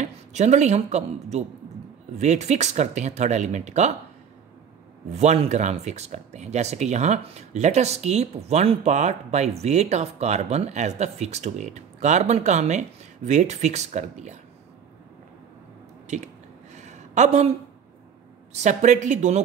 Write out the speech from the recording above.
Generally हम जो wait fix करते हैं थर्ड एलिमेंट का 1 ग्राम फिक्स करते हैं। जैसे कि यहाँ let us keep 1 part by weight of carbon as the fixed weight. Carbon का हमें वेट फिक्स कर दिया, ठीक है। अब हम सेपरेटली दोनों।